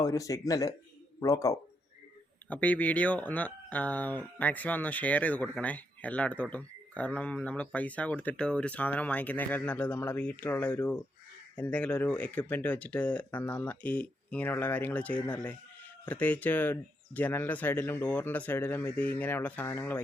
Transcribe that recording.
ഒരു സിഗ്നൽ ബ്ലോക്കാവും. അപ്പോൾ ഈ വീഡിയോ ഒന്ന് മാക്സിമം ഒന്ന് ഷെയർ ചെയ്ത് കൊടുക്കണേ എല്ലായിടത്തോട്ടും. കാരണം നമ്മൾ പൈസ കൊടുത്തിട്ട് ഒരു സാധനം വാങ്ങിക്കുന്നേക്കാളും നല്ലത് നമ്മളെ വീട്ടിലുള്ള ഒരു എന്തെങ്കിലും ഒരു എക്യുപ്മെൻറ്റ് വെച്ചിട്ട് നന്നാ ഈ ഇങ്ങനെയുള്ള കാര്യങ്ങൾ ചെയ്യുന്നതല്ലേ. പ്രത്യേകിച്ച് ജനലിന്റെ സൈഡിലും ഡോറിന്റെ സൈഡിലും ഇത് ഇങ്ങനെയുള്ള സാധനങ്ങൾ.